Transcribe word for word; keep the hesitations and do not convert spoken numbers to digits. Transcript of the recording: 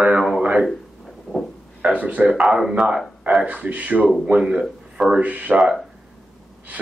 Like, as I'm saying, I'm not actually sure when the first shot.